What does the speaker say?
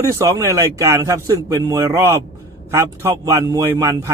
ที่ 2 ในรายการครับซึ่งเป็นมวยรอบครับท็อปวันมวยมัน